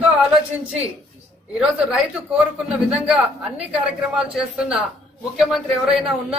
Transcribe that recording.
ఆలోచించి ఈరోజు రైతు కోరుకున్న విధంగా అన్ని కార్యక్రమాలు చేస్తున్న ముఖ్యమంత్రి ఎవరైనా ఉన్నారు.